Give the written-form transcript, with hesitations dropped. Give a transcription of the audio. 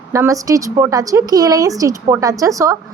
நம்ம ஸ்டிச் போட்டாச்சு, கீழேயும் ஸ்டிச் போட்டாச்சு. ஸோ